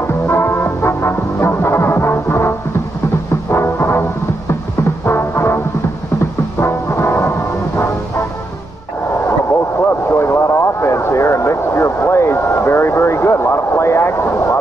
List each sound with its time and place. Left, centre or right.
0.3 s music: left
3.5 s music: left
5.0 s music: left
6.6 s music: left
10.0 s vehicle: left